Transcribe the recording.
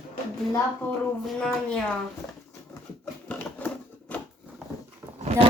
Dla porównania.